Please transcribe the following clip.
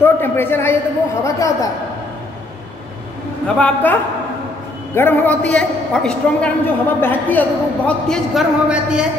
तो temperature high है तो वो हवा क्या होता है, हवा आपका गर्म हवा होती है। और स्टॉर्म के कारण जो हवा बहती है तो वो बहुत तेज गर्म हवा बहती है।